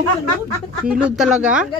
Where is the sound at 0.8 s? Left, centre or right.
Centre.